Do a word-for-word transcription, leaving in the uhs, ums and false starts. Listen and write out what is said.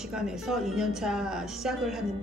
시간에서 이 년차 시작을 하는.